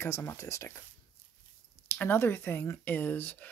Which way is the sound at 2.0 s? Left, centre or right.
Left.